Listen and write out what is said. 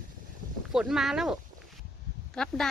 ฝนมาแล้ว กับได้